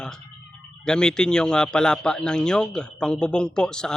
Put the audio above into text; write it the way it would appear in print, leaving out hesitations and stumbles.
Gamitin yung palapa ng nyog, pangbubong po sa